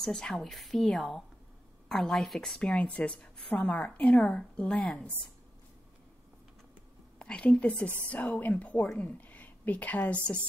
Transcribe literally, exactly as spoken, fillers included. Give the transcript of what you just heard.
How we feel our life experiences from our inner lens. I think this is so important because